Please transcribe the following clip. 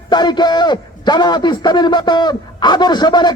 তারিখে জামাত ইসলামের মতো আদর্শবান।